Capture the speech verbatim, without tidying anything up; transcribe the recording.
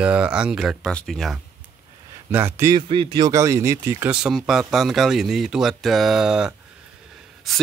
Anggrek pastinya. Nah, di video kali ini, di kesempatan kali ini itu ada.